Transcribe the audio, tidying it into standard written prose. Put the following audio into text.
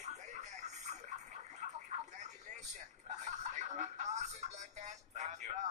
Very nice. Congratulations. Pass in blood test. Thank you.